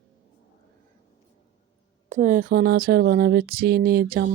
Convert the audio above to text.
তো এখন আচার বানাবে চিনি, জাম।